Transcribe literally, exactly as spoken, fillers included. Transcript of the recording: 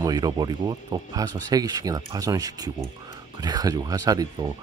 잃어버리고 또 파손 세 개씩이나 파손시키고 그래가지고 화살이 또.